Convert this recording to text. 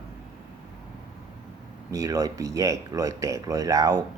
มีรอยปีแยกรอยแตกรอยร้าว